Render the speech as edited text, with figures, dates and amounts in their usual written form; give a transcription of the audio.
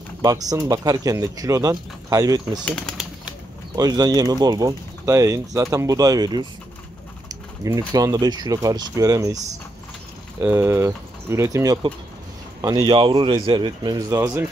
Baksın, bakarken de kilodan kaybetmesin. O yüzden yemi bol bol dayayın. Zaten buğday veriyoruz. Günlük şu anda 5 kilo karışık veremeyiz. Üretim yapıp hani yavru rezerv etmemiz lazım.